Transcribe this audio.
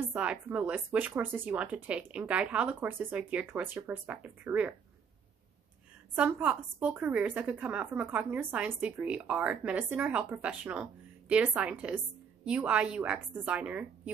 Decide from a list which courses you want to take and guide how the courses are geared towards your prospective career. Some possible careers that could come out from a cognitive science degree are medicine or health professional, data scientist, UI UX designer,